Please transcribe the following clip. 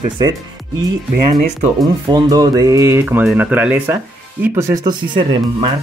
Set. Y vean esto, un fondo de como de naturaleza. Y pues esto sí se remarca.